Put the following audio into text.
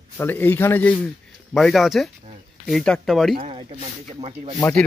তাহলে এইখানে যে বাড়িটা আছে, এইটা একটা বাড়ি, মাটির।